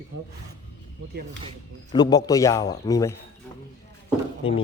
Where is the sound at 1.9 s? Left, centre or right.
Centre.